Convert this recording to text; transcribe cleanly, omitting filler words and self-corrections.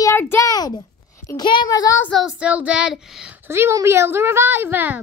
Are dead. And Camera's also still dead, so she won't be able to revive them.